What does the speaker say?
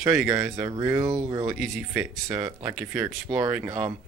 Show you guys a real, real easy fix. Like if you're exploring,